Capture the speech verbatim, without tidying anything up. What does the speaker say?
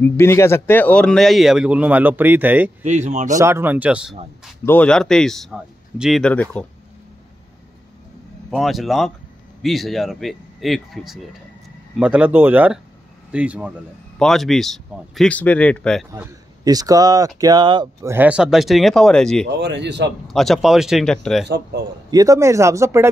भी नहीं कह सकते और नया ही है बिल्कुल, मान लो प्रीत है। तेईस मॉडल। साठ उनचास। हाँ जी। दो हजार तेईस। हाँ जी। जी, इधर देखो। पाँच लाख बीस हजार रुपये एक फिक्स रेट है। मतलब दो हजार तेईस मॉडल है। पाँच बीस। पाँच। फिक्स पे रेट पे। हाँ जी। इसका क्या है, सादा स्टीयरिंग है, पावर है जी? पावर है जी सब। अच्छा, power steering tractor है। सब पावर है। ये तो मेरे हिसाब से पेड़ा।